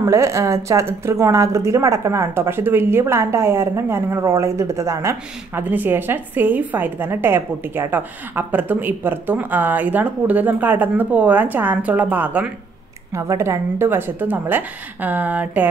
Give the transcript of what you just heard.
നമ്മൾ ത്രികോണാകൃതിയിൽ മടക്കണതാണ് കേട്ടോ. പക്ഷേ ഇത് വലിയ പ്ലാന്റ് ആയ കാരണം ഞാനിങ്ങനെ റോൾ ചെയ്തെടുത്തതാണ്. അതിനുശേഷം സേഫായിട്ട് തന്നെ ടേപ്പ് ഒട്ടിക്കുക കേട്ടോ. അപ്പുറത്തും ഇപ്പുറത്തും ഇതാണ് കൂടുതൽ നമുക്ക് അടന്ന് പോകാൻ ചാൻസ് ഉള്ള ഭാഗം. അവിടെ രണ്ട് വശത്തും നമ്മൾ